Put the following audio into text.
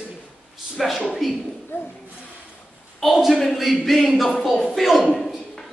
Special people. Ultimately being the fulfillment.